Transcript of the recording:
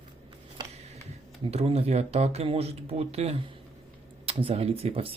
Дронові атаки можуть бути. Взагалі це і по всій.